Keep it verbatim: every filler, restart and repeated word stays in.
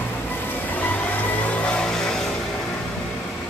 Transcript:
(no speech)